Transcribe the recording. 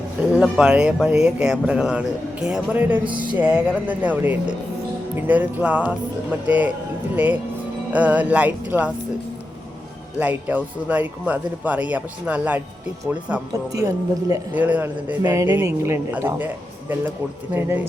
എല്ലാം പഴയ പഴയ ക്യാമറകളാണ്. ക്യാമറയുടെ ഒരു ശേഖരം തന്നെ അവിടെയുണ്ട്. പിന്നെ ഒരു ഗ്ലാസ്, മറ്റേ ഇതിലെ light glass, light house എന്നായിരിക്കും അതിന് പറയുക. പക്ഷെ നല്ല അടിപൊളി സംഭവം. 39-ല് നിങ്ങൾ കാണുന്നുണ്ട്. Made in England കേട്ടോ. അതിന്റെ ഇതെല്ലാം കൊടുത്തിട്ടുണ്ട്.